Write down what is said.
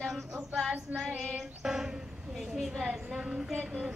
ఉపాస్మహే. శశివర్ణం.